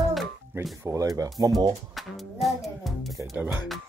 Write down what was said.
Make it fall over. One more. No, no, no. Okay, don't.